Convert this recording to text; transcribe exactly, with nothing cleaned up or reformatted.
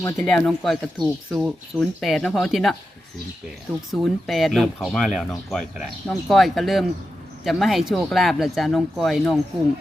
งวดที่แล้วน้องก้อยก็ถูกศูนย์แปดเนาะเพราะที่เนาะ ศูนย์แปด ถูกศูนย์แปด เริ่มเข้ามาแล้วน้องก้อยก็ได้ น้องก้อยก็เริ่มจะมาให้โชคลาภแล้วจ้ะน้องก้อยน้องกุ้ง